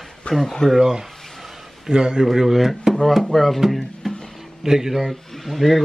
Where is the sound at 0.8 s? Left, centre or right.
Centre.